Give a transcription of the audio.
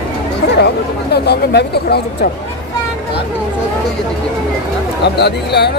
खड़े रहो, मैं भी तो खड़ा हूँ चुपचाप। आप दादी के लिए आए ना।